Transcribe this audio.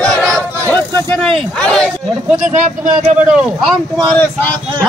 होत कसे नाही? वडकुते साहब, तुम आगे बढ़ो. हम तुम्हारे साथ हैं.